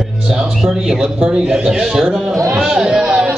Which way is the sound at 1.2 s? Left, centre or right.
Centre.